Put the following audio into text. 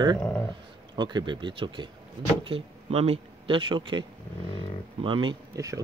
Okay, baby, it's okay. It's okay. Mommy, that's okay. Mommy, it's okay.